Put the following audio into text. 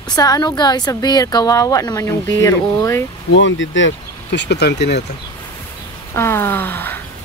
Sa ano guys, sa beer. Kawawa naman yung beer, oy. Wounded there. Tushpetantineta. Ah.